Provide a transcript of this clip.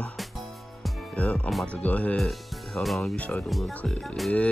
Yep, I'm about to go ahead. Hold on, let me show you the little clip. Yeah.